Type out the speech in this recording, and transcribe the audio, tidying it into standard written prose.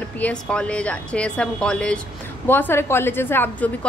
RPS college, JSM college, बहुत सारे colleges है। आप जो भी